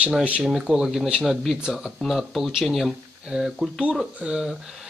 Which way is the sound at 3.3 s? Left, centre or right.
Centre.